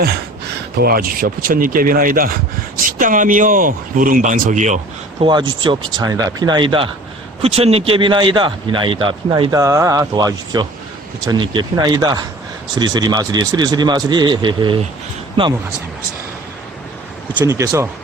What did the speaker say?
도와주십시오. 부처님께 비나이다. 식당함이요 무릉반석이요 도와주십시오. 비찬이다 비나이다. 부처님께 비나이다. 비나이다 비나이다. 도와주십시오. 부처님께 비나이다. 수리수리 마수리 수리수리 마수리. 헤헤. 나무가세면서 부처님께서.